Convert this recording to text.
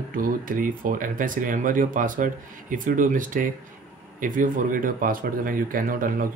2 3 4. And friends, remember your password. If you do mistake, if you forget your password, then you cannot unlock.